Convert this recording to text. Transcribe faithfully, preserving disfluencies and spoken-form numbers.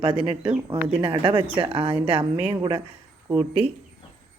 പതിനെട്ടും ഇതിനട വെച്ച അതിന്റെ അമ്മയും കൂടെ കൂട്ടി.